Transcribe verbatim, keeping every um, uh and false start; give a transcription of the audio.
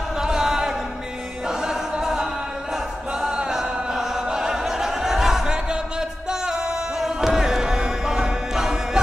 Fly with me, let's fly, let's fly. Pack up, let's fly away.